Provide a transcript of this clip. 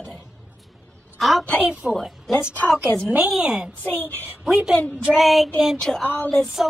I'll pay for it. Let's talk as men. See, we've been dragged into all this so